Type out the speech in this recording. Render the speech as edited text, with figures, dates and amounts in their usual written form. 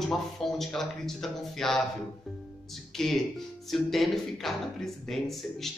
De uma fonte que ela acredita confiável, de que se o Temer ficar na presidência,